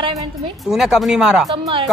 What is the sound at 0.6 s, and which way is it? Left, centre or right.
Speech, centre.